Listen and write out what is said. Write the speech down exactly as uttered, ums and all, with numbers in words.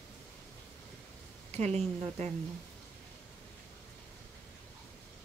Qué lindo, eterno.